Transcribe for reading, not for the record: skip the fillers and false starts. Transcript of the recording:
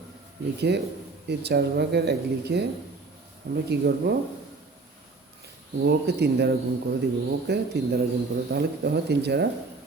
লিখে এই 4 ভাগের 1 লিখে আমরা কি করব? ওকে 3 দ্বারা গুণ করে দিব, ওকে 3 দ্বারা গুণ করে, তাহলে কী হয়? 3 4।